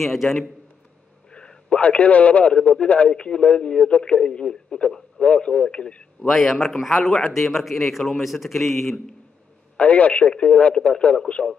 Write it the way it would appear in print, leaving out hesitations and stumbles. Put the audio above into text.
Ajaanib? Waxaa keenaya laba arrimood: dhinaca ay ka yimaadeen iyo dadka ay yihiin intaba, labadaas sababaa keenaysa. Waaya, marka maxaa lagu caddeeyey marka inay kalluumaysato kaliya yihiin? Ayagaa sheegtay in hadda baaritaana ku socdo.